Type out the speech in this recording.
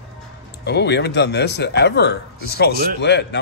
Oh, we haven't done this ever. It's called split. Now